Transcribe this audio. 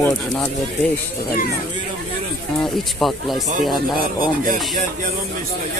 Orijinal ve 5 lira limon. Ha, iç bakla isteyenler 15. Gel gel 15 lira.